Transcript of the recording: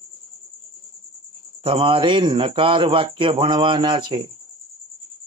તમારે નકાર વાક્ય ભણવાના છે.